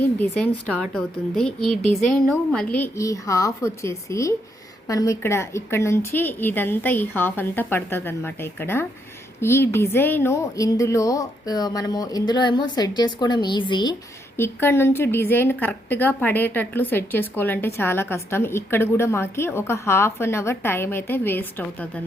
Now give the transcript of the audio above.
Design start అవుతుంది. ఈ design మళ్ళీ ఈ హాఫ్ వచ్చేసి మనము ఇక్కడ నుంచి ఇదంతా ఈ హాఫ్ అంతా పడుతుంది అనమాట. ఇక్కడ ఈ డిజైను ఇందులో మనము ఇందులో ఏమో సెట్ చేసుకోవడం ఈజీ. ఇక్కడ నుంచి డిజైన్ కరెక్ట్గా పడేటట్లు సెట్ చేసుకోవాలంటే చాలా కష్టం. ఇక్కడ కూడా మాకి ఒక half an hour time అయితే వేస్ట్ అవుతుంది.